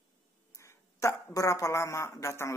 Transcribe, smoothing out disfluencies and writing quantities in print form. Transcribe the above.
Tak berapa lama datang.